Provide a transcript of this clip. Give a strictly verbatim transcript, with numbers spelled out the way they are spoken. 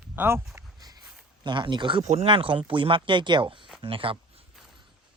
เอา นะฮะนี่ก็คือผลงานของปุ๋ยหมักยายแก้วนะครับ